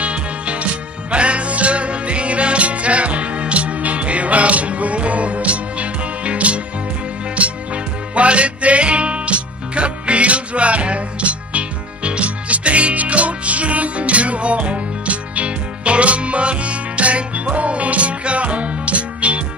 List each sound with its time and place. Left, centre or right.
0.0 s music: right